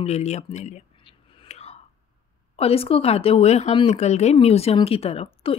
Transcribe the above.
ले ली अपने लिए। और इसको खाते हुए हम निकल गए म्यूज़ियम की तरफ। तो।